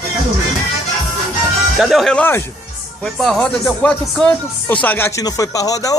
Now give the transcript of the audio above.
Cadê o relógio? Foi pra roda, deu quatro cantos. O Sagatino foi pra roda.